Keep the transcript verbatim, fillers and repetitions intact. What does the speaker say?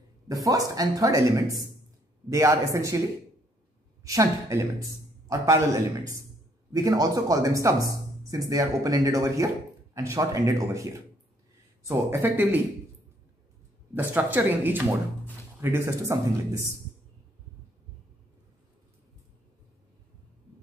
The first and third elements, they are essentially shunt elements or parallel elements. We can also call them stubs since they are open-ended over here and short-ended over here. So effectively, the structure in each mode reduces to something like this.